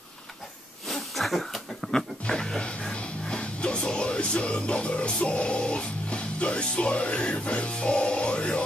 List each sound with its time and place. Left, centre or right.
0.8 s a sound: centre
2.0 s music: centre
5.2 s speech: left